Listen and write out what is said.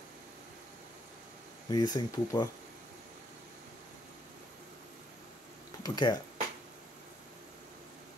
What do you think, Poopa? Poopa cat.